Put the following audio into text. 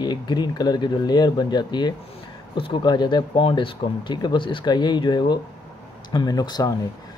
एक green colour की जो लेयर बन जाती है उसको कहा जाता है पॉन्ड स्कम, ठीक है। बस इसका यही जो है वो हमें नुकसान है।